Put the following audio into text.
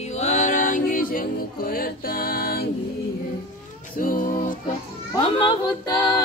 Warangije nk'uko yatangiye, suka amavuta.